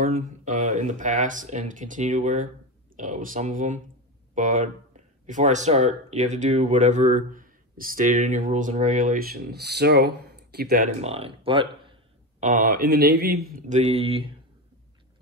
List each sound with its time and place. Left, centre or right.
0.0 s speech: right